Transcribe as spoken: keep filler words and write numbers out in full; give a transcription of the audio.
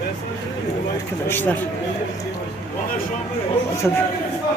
Arkadaşlar. Bakın.